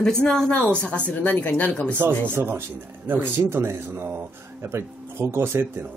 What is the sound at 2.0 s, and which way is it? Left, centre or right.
Speech, right.